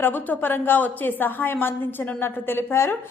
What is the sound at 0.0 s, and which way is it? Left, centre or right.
A woman's voice, left.